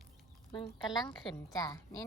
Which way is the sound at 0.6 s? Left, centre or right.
Centre.